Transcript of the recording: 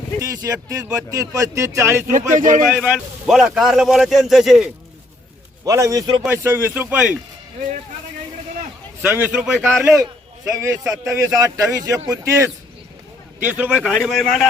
30, 31, 32, 35, 40 रुपये फुलबाई. बोला कारला, बोला त्यांच्याशी बोला. 20 रुपये, 26 रुपये, 26 रुपये कारले. 26, 27, 28, 29, 30 रुपये खाडीबाई मांडा.